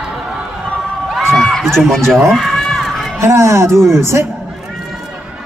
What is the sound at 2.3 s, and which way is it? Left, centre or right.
Crowd, centre.